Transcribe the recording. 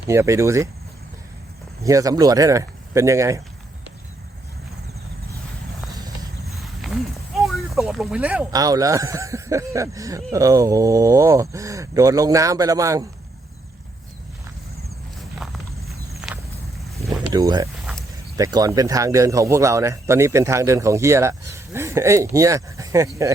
เฮียไปดูสิ เฮียสำรวจให้หน่อย เป็นยังไง โอ้ยโดดลงไปแล้ว เอาแล้ว โอ้โห โดดลงน้ำไปแล้วมั้งดูฮะ แต่ก่อนเป็นทางเดินของพวกเรานะ ตอนนี้เป็นทางเดินของเฮียละเอ้ยเฮีย